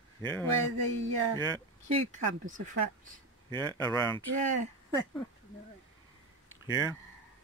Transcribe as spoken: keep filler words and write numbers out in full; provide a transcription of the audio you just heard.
Yeah. Where the uh, yeah. cucumbers are frapped. Yeah, around. Yeah. Yeah.